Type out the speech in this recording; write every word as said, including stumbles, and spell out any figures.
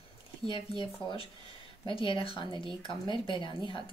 Եվ երբ որ մեր երեխաների կամ մեր բերանի։